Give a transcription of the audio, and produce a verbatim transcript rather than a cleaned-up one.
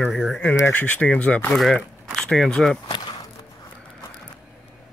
Here, and it actually stands up. Look at that. It stands up.